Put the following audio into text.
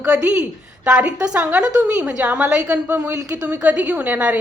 कधी? तारीख तर सांगा ना तुम्ही, म्हणजे आम्हालाही कन्फर्म होईल की तुम्ही कधी घेऊन येणार आहे.